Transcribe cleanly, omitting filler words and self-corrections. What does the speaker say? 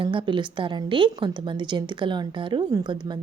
పిలుస్తారండి. కొంతమంది జంతికలు అంటారు, ఇంకొంతమంది.